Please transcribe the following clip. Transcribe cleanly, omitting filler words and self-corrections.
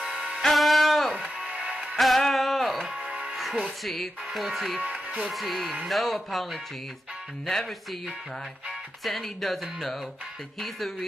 Oh, oh, cruelty, cruelty, cruelty, no apologies. I never see you cry. Pretend he doesn't know that he's the reason.